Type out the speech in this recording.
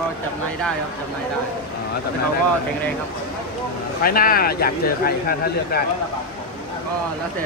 จับในได้ครับจับในได้ อ๋อจับใน เขาก็แข็งแรงครับ ไฟต์หน้าอยากเจอใครถ้าเลือกได้ ก็แล้วแต่